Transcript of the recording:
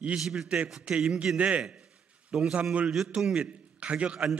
21대 국회 임기 내 농산물 유통 및 가격 안정.